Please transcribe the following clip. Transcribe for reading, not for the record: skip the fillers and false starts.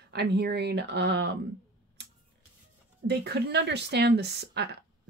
I'm hearing they couldn't understand this.